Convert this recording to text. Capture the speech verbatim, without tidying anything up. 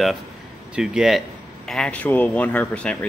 Stuff to get actual one hundred percent.